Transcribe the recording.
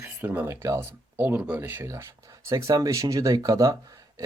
Küstürmemek lazım. Olur böyle şeyler. 85. dakikada.